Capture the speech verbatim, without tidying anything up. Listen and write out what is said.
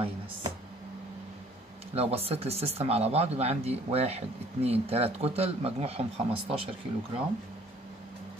Minus. لو بصيت لل system على بعض يبقى عندي واحد، اتنين، تلات كتل مجموعهم خمستاشر كيلو جرام.